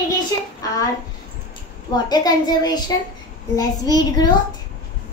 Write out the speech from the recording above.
Irrigation are water conservation, less weed growth.